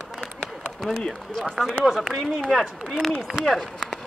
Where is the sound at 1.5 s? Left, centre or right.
Centre.